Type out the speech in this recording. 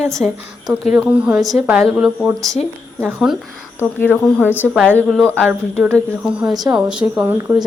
আছে। তো কীরকম হয়েছে পায়েলগুলো পরছি এখন, তো কীরকম হয়েছে পায়েলগুলো আর ভিডিওটা কীরকম হয়েছে অবশ্যই কমেন্ট করে।